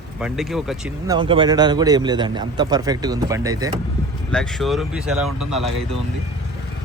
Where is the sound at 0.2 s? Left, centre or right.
Centre.